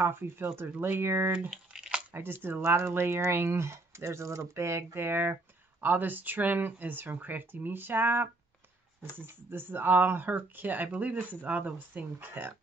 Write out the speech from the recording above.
Coffee filtered layered. I just did a lot of layering. There's a little bag there. All this trim is from Crafty Me Shop. This is all her kit. I believe this is all the same kit.